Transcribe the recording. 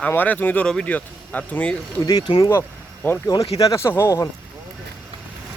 আমারে তুমি ধরো ভিডিওত, আর তুমি ওইদিকে তুমি অনেক খিদা দেখছো হো ওখন।